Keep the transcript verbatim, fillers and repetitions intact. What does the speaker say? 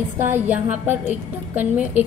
इसका यहाँ पर एक ढक्कन में एक।